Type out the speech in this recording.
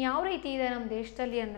ಯಾವ ರೀತಿ ಇದೆ ನಮ್ಮ ದೇಶದಲ್ಲಿ ಅಂದರೆ.